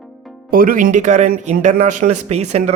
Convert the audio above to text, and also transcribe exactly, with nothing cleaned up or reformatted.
ഒരു ഇന്ത്യക്കാരൻ international space centre.